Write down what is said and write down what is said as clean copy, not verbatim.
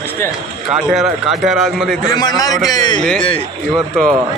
ಕಾಟೇರ ಆದ್ಮೇಲೆ ಈ ಥರ ಜನ ನೋಡಿರ್ಲಿಲ್ಲ ಇಲ್ಲಿ. ಇವತ್ತು.